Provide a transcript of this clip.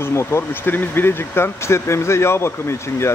Motor. Müşterimiz Bilecik'ten işletmemize yağ bakımı için geldi.